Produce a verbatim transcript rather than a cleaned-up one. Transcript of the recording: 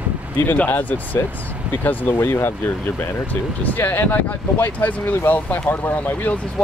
Even It as it sits, because of the way you have your, your banner too. Just Yeah, and like I, the white ties in really well with my hardware on my wheels as well.